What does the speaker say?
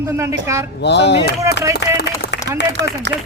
ఉందండి car. So మీరు కూడా ట్రై చేయండి, 100% జస్ట్.